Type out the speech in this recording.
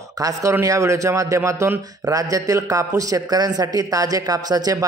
खास करून या व्हिडिओच्या माध्यमातून राज्यातील कापूस शेतकऱ्यांसाठी ताजे कापसाचे.